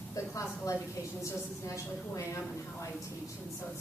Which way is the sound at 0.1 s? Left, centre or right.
Left.